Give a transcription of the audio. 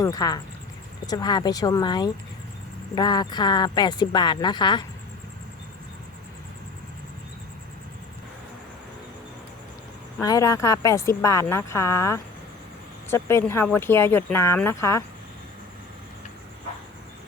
ค่ะ จะพาไปชมไม้ ราคา 80 บาทนะคะ ไม้ราคา 80 บาทนะคะ จะเป็นฮาวเทียหยดน้ำนะคะ